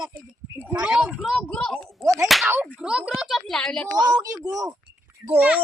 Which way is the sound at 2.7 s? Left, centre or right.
Centre.